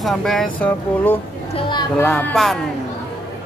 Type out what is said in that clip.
Sampai 10 8.